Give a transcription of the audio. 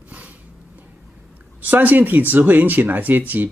酸性体质会引起哪些疾